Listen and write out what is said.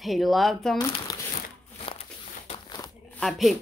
He loved them. I picked